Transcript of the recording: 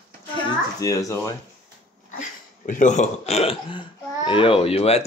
You 姐姐 also why? 哎呦，哎呦，you wear.